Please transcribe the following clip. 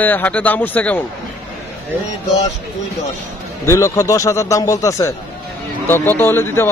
হাটে দাম উঠছে কেমন? 2,10,000 দাম বলতেছে। তো কত হলে দিতে?